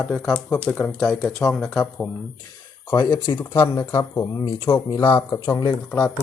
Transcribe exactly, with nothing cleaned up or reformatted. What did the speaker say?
ด้วยครับเพื่อเป็นกำลังใจแก่ช่องนะครับผม ขอให้ เอฟ ซี ทุกท่านนะครับผมมีโชคมีลาภกับช่องเลขนาคราชทุก